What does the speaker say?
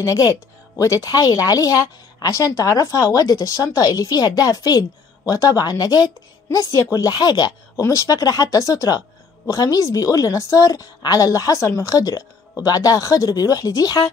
نجاة وتتحايل عليها عشان تعرفها ودت الشنطة اللي فيها الذهب فين، وطبعا نجاة ناسية كل حاجة ومش فاكرة حتى سترة. وخميس بيقول لنصار على اللي حصل من خضر، وبعدها خضر بيروح لديحة.